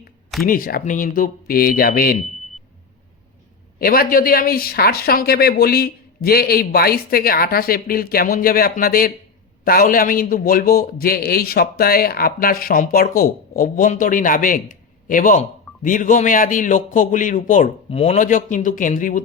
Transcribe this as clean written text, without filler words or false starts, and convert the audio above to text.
জিনিস আপনি কিন্তু পেয়ে যাবেন। এবার যদি আমি সারসংক্ষেপে বলি যে এই 22 থেকে 28 এপ্রিল কেমন যাবে আপনাদের, তাহলে আমি কিন্তু বলবো যে এই সপ্তাহে আপনার সম্পর্ক, অভ্যন্তরীণ আবেগ এবং দীর্ঘমেয়াদী লক্ষ্যগুলির উপর মনোযোগ কিন্তু কেন্দ্রীভূত।